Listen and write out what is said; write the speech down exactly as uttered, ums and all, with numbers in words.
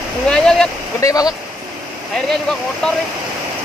Sungainya lihat gede banget. Airnya juga kotor nih.